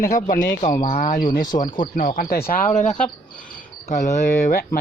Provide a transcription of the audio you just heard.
นะครับวันนี้ก็มาอยู่ในสวนขุดหน่อกันแต่เช้าเลยนะครับ ก็เลยแวะมา